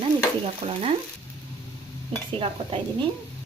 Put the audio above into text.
ಮಿಕ್ಸಿಗೆ ಹಾಕ್ಕೊಳ್ಳೋಣ. ಮಿಕ್ಸಿಗೆ ಹಾಕ್ಕೋತಾ ಇದ್ದೀನಿ.